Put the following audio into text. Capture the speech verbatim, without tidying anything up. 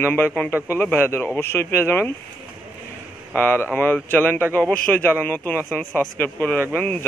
নাম্বারে কন্ট্যাক্ট করলে ভাইয়াদের অবশ্যই পেয়ে যাবেন। আর আমার চ্যানেলটাকে অবশ্যই যারা নতুন আছেন সাবস্ক্রাইব করে রাখবেন।